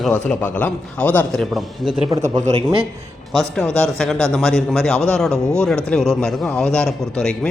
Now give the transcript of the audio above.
வசூலை பார்க்கலாம். அவதார் திரைப்படம். இந்த திரைப்படத்தை பொறுத்த வரைக்குமே first Avatar, second அந்த மாதிரி இருக்க மாதிரி அவதாரோட ஒவ்வொரு இடத்துலையும் ஒரு ஒரு மாதிரி இருக்கும். அவதாரை பொறுத்த வரைக்குமே.